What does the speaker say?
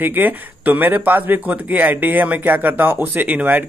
ठीक है। तो मेरे पास भी खुद की आईडी है, मैं क्या करता हूँ उसे इनवाइट।